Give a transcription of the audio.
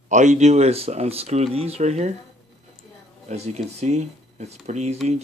All you do is unscrew these right here. As you can see, it's pretty easy.